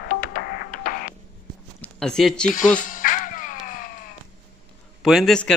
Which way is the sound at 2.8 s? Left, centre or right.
Left.